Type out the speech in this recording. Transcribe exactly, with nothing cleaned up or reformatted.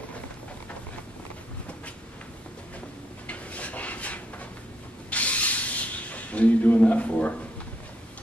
What are you doing that for?